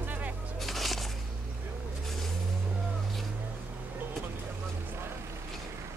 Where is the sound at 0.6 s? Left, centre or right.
Centre.